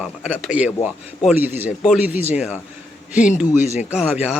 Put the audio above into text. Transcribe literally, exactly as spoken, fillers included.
မှာအဲ့ဒါဖရဲပွား polytheism polytheism ဟာ Hinduism ကာပြား။